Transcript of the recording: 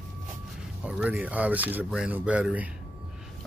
Already, obviously, it's a brand new battery.